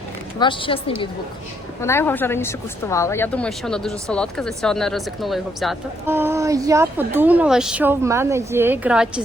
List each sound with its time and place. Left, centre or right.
0.3 s a woman's voice: centre